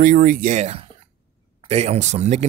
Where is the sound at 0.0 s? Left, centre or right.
Right.